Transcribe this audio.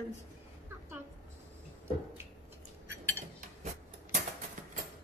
Okay.